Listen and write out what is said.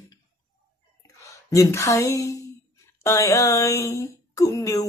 Nhìn thấy ai ai cũng đều.